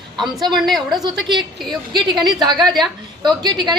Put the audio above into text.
आमचं म्हणणं एवढंच होतं की एक योग्य ठिकाणी जागा द्या, योग्य ठिकाणी.